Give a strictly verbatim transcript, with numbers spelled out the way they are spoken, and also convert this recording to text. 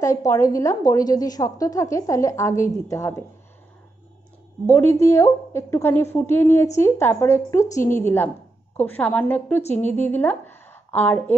তাই পরে দিলাম। বড়ি যদি শক্ত থাকে তাহলে আগেই দিতে হবে। বড়ি দিয়েও একটুখানি ফুটিয়ে নিয়েছি, তারপরে একটু চিনি দিলাম, খুব সামান্য একটু চিনি দিয়ে দিলাম। আর।